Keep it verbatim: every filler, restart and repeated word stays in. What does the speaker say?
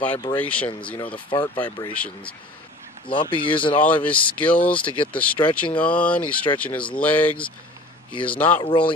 Vibrations, you know, the fart vibrations. Lumpy using all of his skills to get the stretching on. He's stretching his legs. He is not rolling.